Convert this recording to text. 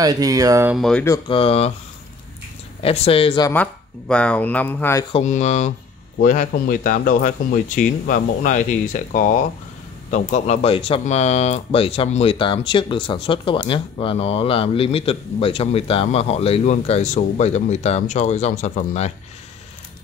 Này thì mới được FC ra mắt vào năm 20 cuối 2018 đầu 2019, và mẫu này thì sẽ có tổng cộng là 718 chiếc được sản xuất các bạn nhé, và nó là limited 718 mà họ lấy luôn cái số 718 cho cái dòng sản phẩm này.